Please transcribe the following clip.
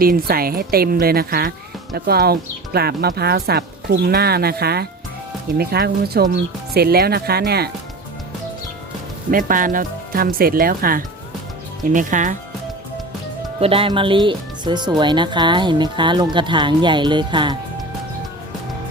ดินใส่ให้เต็มเลยนะคะ แล้วก็เอากาบมะพร้าวสับคลุมหน้านะคะ เห็นไหมคะคุณผู้ชมเสร็จแล้วนะคะเนี่ย แม่ปานเราทำเสร็จแล้วค่ะ เห็นไหมคะ ก็ได้มะลิสวยๆนะคะ เห็นไหมคะ ลงกระถางใหญ่เลยค่ะ